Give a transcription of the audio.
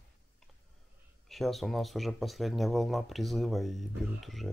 Сейчас у нас уже последняя волна призыва и берут уже.